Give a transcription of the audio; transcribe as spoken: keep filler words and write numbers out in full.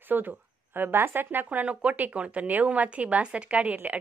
શોધો. હવે બાસઠના ખૂણાનો કોટિકોણ, તો નેવુંમાંથી બાસઠ કાઢીએ એટલે.